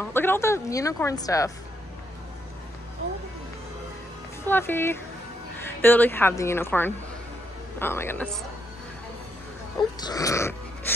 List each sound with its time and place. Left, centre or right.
0.0 s a woman's voice: centre
4.5 s a woman's voice: centre
9.9 s wheeze: centre